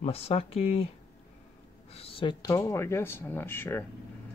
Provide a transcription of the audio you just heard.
Masaki Saito, I guess. I'm not sure.